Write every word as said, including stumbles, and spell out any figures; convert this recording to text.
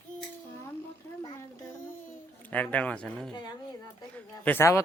এক দেড় মাসে না পেশাব।